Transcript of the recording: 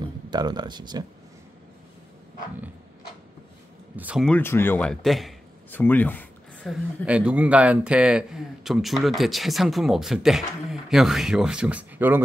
따로 나올 수 있어요. 예. 선물 주려고 할 때 선물용. 선물. 예, 누군가한테 좀 줄는 때 최상품 없을 때 요런 거.